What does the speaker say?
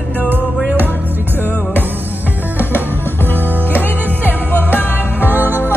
Nobody wants to go. Give me the simple life full of